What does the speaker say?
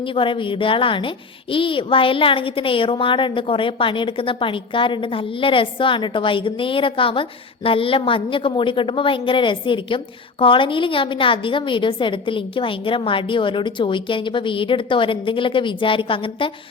കുറേ വീടുകളാണ്. ഈ വയലിലാണെങ്കിൽ തന്നെ ഏറുമാടുണ്ട്, കുറേ പണിയെടുക്കുന്ന പണിക്കാരുണ്ട്. നല്ല രസമാണ് കേട്ടോ. വൈകുന്നേരമൊക്കെ ആകുമ്പോൾ നല്ല മഞ്ഞൊക്കെ മൂടി കെട്ടുമ്പോൾ ഭയങ്കര രസമായിരിക്കും. കോളനിയിൽ ഞാൻ പിന്നെ അധികം വീഡിയോസ് എടുത്തില്ല. എനിക്ക് ഭയങ്കര മടി ഓരോട് ചോദിക്കാൻ. ഇനിയിപ്പോൾ വീഡിയോ എടുത്ത് ഓരെന്തെങ്കിലുമൊക്കെ വിചാരിക്കും. അങ്ങനത്തെ.